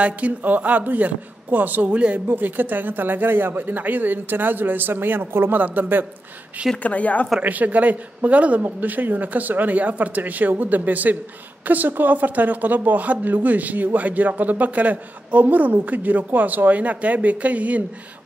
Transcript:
Laakiin oo aada u yar, kuwaasoo weli ay buuqii ka taaganta, lagala yaabo dhinacyadu in tanaasul ay sameeyaan kulamada dambe. Shirkan ayaa 4 cisho galay magaalada Muqdisho ayuuna ka soconaya 4ta cisho ee ugu dambeysay. Ka sokow afartani qodob oo had lagu heshiiyey, waxaa jira qodobo kale oo muran uu ka jiro, kuwaas oo ayna qeyb ay ka yihiin.